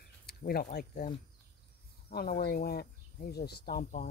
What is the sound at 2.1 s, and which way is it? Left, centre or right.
Speech, left.